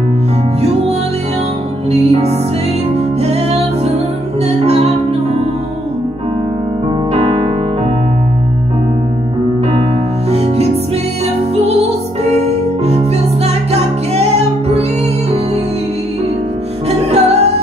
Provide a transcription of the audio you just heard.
You are the only safe heaven that I've known. Hits me at full speed, feels like I can't breathe. And